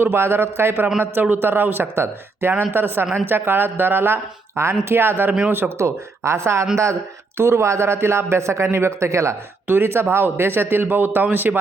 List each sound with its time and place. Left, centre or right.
0.0 s a man's voice: right
5.7 s a man's voice: right
9.6 s speech: right